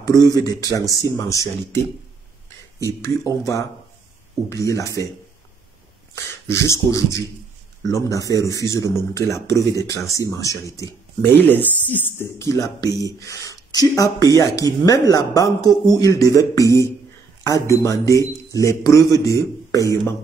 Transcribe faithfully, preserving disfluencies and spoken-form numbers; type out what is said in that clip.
Preuve des trente-six mensualités et puis on va oublier l'affaire. Jusqu'aujourd'hui, l'homme d'affaires refuse de montrer la preuve des trente-six mensualités. Mais il insiste qu'il a payé. Tu as payé à qui? Même la banque où il devait payer a demandé les preuves de paiement.